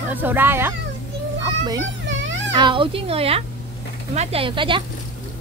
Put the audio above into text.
Sổ đai hả? Ốc biển. À, 오징어야? 맞아요, 가자.